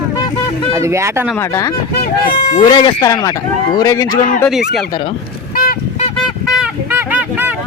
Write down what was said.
అది వేట అన్నమాట. ఊరేగిస్తారనమాట, ఊరేగించుకుంటూ తీసుకెళ్తారు.